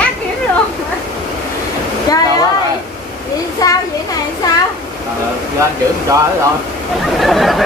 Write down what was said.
Kiểu luôn. Trời ơi, vậy sao vậy này sao? Lên chửi mình cho hết rồi.